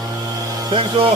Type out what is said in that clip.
Thanks.